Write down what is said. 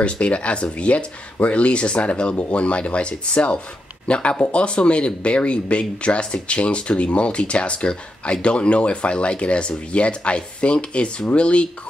Beta as of yet, or at least it's not available on my device itself. Now, Apple also made a very big drastic change to the multitasker. I don't know if I like it as of yet. I think it's really